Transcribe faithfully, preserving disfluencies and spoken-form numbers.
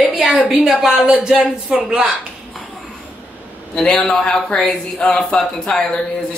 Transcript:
They be out here beating up our little Johnnies from the block. And they don't know how crazy uh, fucking Tyler is and